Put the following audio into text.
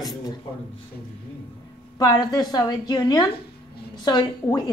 They were part of the Soviet Union. Part of the Soviet Union. So.